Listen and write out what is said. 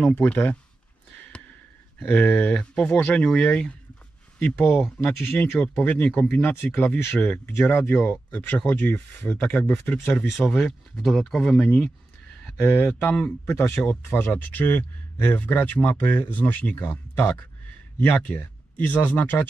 Płytę. Po włożeniu jej i po naciśnięciu odpowiedniej kombinacji klawiszy, gdzie radio przechodzi tak jakby w tryb serwisowy, w dodatkowe menu, tam pyta się odtwarzacz, czy wgrać mapy z nośnika. Tak. Jakie? I zaznaczacie.